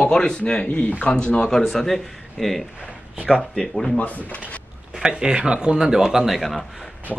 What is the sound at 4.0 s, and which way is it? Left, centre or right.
Speech, left.